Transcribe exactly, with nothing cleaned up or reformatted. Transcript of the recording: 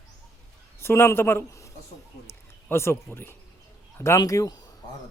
શું નામ તમારું? અશોકપુરી. અશોકપુરી. ગામ કયું? ભારત.